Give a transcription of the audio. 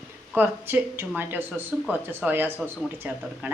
കുറച്ച് ടൊമാറ്റോ സോസും കുറച്ച് സോയാ സോസും കൂടി ചേർത്ത് കൊടുക്കണേ.